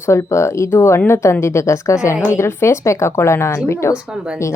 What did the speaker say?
ಸ್ವಲ್ಪ ಇದು ಹಣ್ಣು ತಂದಿದ್ದೆ, ಗಸಗಸೆ ಹಣ್ಣು. ಇದ್ರಲ್ಲಿ ಫೇಸ್ ಪ್ಯಾಕ್ ಹಾಕೊಳ್ಳೋಣ ಅಂದ್ಬಿಟ್ಟು ಈಗ.